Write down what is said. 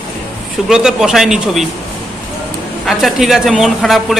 সুব্রতর পোষায়নি ছবি। আচ্ছা ঠিক আছে, মন খারাপ করে।